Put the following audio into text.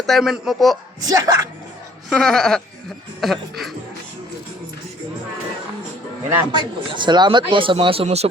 Retirement mo po. Yan na. Salamat po sa mga sumusuporta.